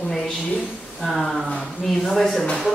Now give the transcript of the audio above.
O mês de Mina vai ser mais.